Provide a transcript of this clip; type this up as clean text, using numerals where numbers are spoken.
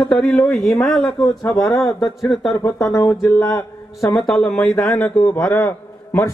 दरिलो हिमालको छ भर, दक्षिणतर्फ तनहुँ जिल्ला समतल मैदानको भर।